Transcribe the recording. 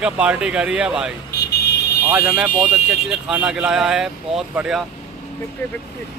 Party करी है भाई। आज हमें बहुत अच्छे अच्छे खाना खिलाया है, बहुत बढ़िया। 50-50।